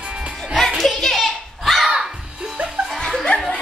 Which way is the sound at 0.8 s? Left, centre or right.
Centre.